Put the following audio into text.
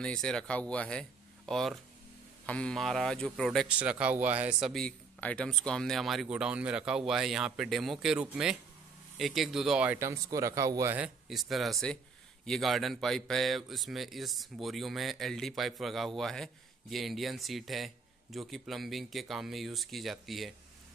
हमने इसे रखा हुआ है और हमारा जो प्रोडक्ट्स रखा हुआ है सभी आइटम्स को हमने हमारी गोडाउन में रखा हुआ है। यहाँ पे डेमो के रूप में एक एक दो दो आइटम्स को रखा हुआ है। इस तरह से ये गार्डन पाइप है, उसमें इस बोरियों में एलडी पाइप लगा हुआ है। ये इंडियन सीट है जो कि प्लम्बिंग के काम में यूज़ की जाती है।